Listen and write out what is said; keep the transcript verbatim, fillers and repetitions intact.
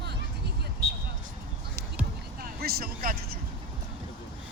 Натяни гетры, пожалуйста. Типа вылетает. Выше, Лука, чуть-чуть.